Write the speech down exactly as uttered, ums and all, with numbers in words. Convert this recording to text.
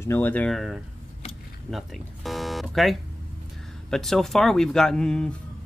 There's no other, nothing. Okay? But so far we've gotten